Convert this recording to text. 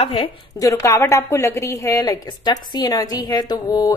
है, जो रुकावट आपको लग रही है, लाइक स्टक सी एनर्जी है, तो वो